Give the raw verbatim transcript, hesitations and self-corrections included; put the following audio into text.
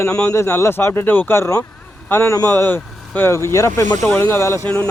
நம்ம வந்து நல்லா சாப்பிட்டுட்டு உட்காடுறோம். ஆனால் நம்ம இரைப்பை மட்டும் ஒழுங்காக வேலை செய்யணும்னு.